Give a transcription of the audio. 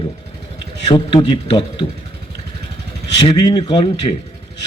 সত্যজিৎ দত্ত। সেদিন কণ্ঠে।